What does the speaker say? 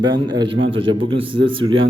Ben Ercüment Hoca. Bugün size Süryani